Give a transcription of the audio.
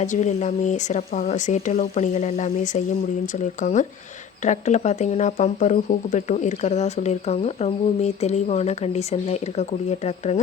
எல்லாமே சிறப்பாக சேற்றளவு பணிகள் எல்லாமே செய்ய முடியும்னு சொல்லியிருக்காங்க. டிராக்டரில் பார்த்தீங்கன்னா பம்பரும் ஹூக்கு பெட்டும் இருக்கிறதா சொல்லியிருக்காங்க. ரொம்பவுமே தெளிவான கண்டிஷனில் இருக்கக்கூடிய டிராக்டருங்க.